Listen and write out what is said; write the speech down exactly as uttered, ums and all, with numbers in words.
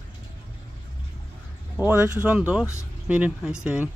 Oh, de hecho son dos. Miren, ahí se ven.